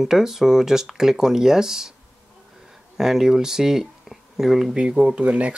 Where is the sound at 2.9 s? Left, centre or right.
Centre.